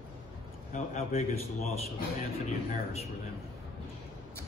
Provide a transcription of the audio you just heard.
How big is the loss of Anthony and Harris for them?